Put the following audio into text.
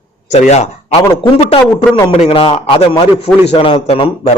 சரியா? அவனை கும்பிட்டா விட்டுருன்னு நம்புனீங்கன்னா அதை மாதிரி ஃபூலிஷானத்தனம் வேற.